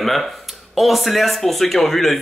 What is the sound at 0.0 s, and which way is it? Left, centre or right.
Speech, centre.